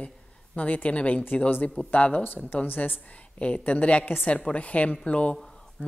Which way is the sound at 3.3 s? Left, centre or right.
Left.